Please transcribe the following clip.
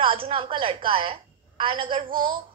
राजू नाम का लड़का है एंड अगर वो।